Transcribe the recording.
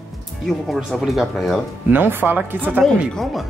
E eu vou conversar, vou ligar pra ela. Não fala que você tá comigo. Calma.